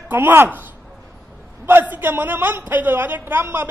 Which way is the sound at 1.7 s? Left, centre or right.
Right.